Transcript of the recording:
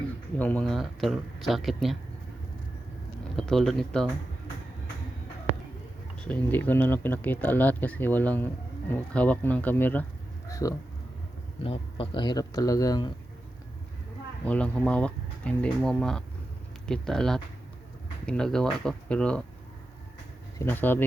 Yung mga socket niya. Katulad nito. So hindi ko na lang pinakita lahat kasi walang maghawak ng kamera. So napakahirap talagang walang humawak. Hindi mo makita lahat ginagawa ko. Pero sinasabi.